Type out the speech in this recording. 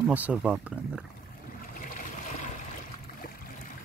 Mo se va a prenderlo.